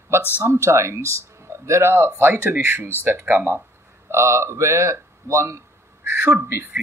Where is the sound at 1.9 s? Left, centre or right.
Right.